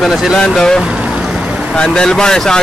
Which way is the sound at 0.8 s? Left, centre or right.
Centre.